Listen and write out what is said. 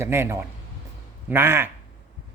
จะแน่นอน นะ